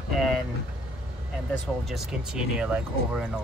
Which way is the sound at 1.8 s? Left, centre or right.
Centre.